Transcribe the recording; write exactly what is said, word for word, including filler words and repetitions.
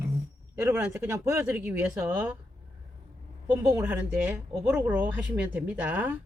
여러분한테 그냥 보여드리기 위해서 본봉으로 하는데 오버록으로 하시면 됩니다.